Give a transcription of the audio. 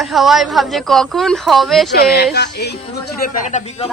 সবাই ভাবছে কখন হবে শেষ। এই পুরো চিড়ের প্যাকেটটা বিক্রম।